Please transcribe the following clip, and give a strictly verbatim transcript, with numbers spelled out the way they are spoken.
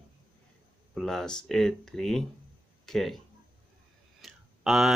plus A three k. And